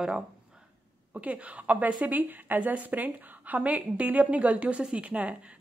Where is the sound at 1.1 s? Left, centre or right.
Right.